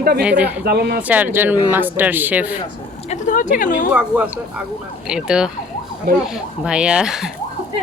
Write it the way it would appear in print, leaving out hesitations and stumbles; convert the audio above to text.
এই যে চারজন মাস্টার শেফ। এই তো ভাইয়া।